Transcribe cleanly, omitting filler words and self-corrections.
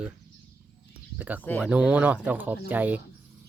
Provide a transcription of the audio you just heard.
แล้วก็ขัวหนูเนาะ ต้องขอบใจ